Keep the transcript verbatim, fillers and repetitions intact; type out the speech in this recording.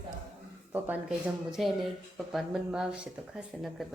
પપ્પાને કંઈ જમવું છે નહીં. પપ્પાને મનમાં આવશે તો ખાશે, નકર.